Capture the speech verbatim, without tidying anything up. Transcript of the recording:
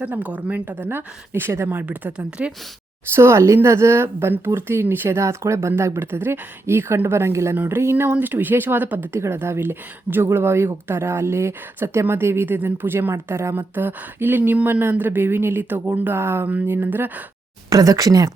ನಮ್ಮ ಗೌರ್ಮೆಂಟ್ ಅದನ್ನು ನಿಷೇಧ ಮಾಡಿಬಿಡ್ತದಂತ್ರಿ. ಸೊ ಅಲ್ಲಿಂದ ಅದು ಬಂದು ಪೂರ್ತಿ ನಿಷೇಧ ಆದ್ಕೂಡಲೇ ಬಂದಾಗ್ಬಿಡ್ತದೆ ರೀ. ಈಗ ಕಂಡು ಬರಂಗಿಲ್ಲ ನೋಡಿರಿ. ಇನ್ನು ಒಂದಿಷ್ಟು ವಿಶೇಷವಾದ ಪದ್ಧತಿಗಳದಾವ ಇಲ್ಲಿ. ಜೋಗುಳ ಬಾವಿಗೆ ಹೋಗ್ತಾರೆ, ಅಲ್ಲಿ ಸತ್ಯಮ್ಮ ದೇವಿದು ಇದನ್ನು ಪೂಜೆ ಮಾಡ್ತಾರೆ. ಮತ್ತು ಇಲ್ಲಿ ನಿಮ್ಮನ್ನು ಅಂದ್ರೆ ಬೇವಿನ ಎಲೆ ತೊಗೊಂಡು ಏನಂದ್ರೆ ಪ್ರದಕ್ಷಿಣೆ.